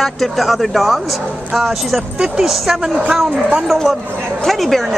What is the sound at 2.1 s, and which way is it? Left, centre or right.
Speech, centre.